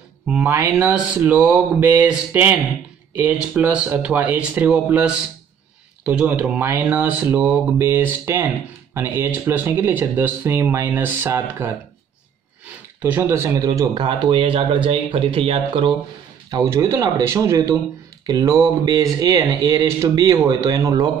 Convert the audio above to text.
Minus log base 10 H plus અથવા H3O plus. તો જો મિત્રો, minus log base 10 અને એચ પ્લસની કેટલી છે? 10ની -7 ઘાત. તો શું થશે મિત્રો? જો ઘાત હોય એ જ આગળ જાય. ફરીથી યાદ કરો, આવું જોયું હતું ને આપણે? શું જોયું હતું કે લોગ બેઝ એ અને એ રેસ ટુ બી હોય તો એનું લોગ.